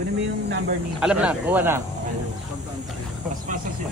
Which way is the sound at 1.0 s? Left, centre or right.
Centre.